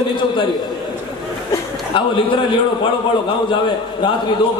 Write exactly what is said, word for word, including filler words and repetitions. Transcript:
नीचे उतारी। आवो लितरा लियोड़ो पाड़ो पाड़ो गांव जावे, रात री दो।